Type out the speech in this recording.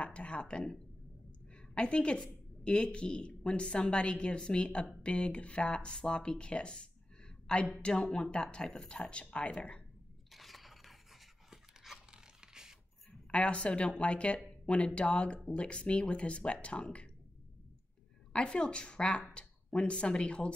To happen. I think it's icky when somebody gives me a big, fat, sloppy kiss. I don't want that type of touch either. I also don't like it when a dog licks me with his wet tongue. I feel trapped when somebody holds